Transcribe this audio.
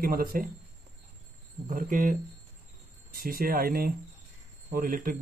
की मदद से घर के शीशे, आईने और इलेक्ट्रिक।